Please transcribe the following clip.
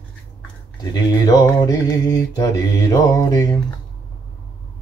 Tirirori, tarirori.